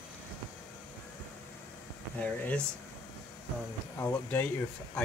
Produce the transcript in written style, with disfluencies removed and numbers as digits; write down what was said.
There it is, and I'll update you if I